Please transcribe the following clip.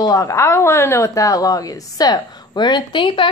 Log. I want to know what that log is. So we're going to think back.